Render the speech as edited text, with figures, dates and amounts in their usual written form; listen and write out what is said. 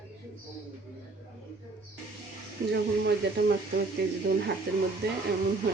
যখন ময়দাটা মাখতে মাখতে যখন হাতের মধ্যে এমন হয়।